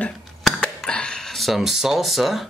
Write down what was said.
Some salsa.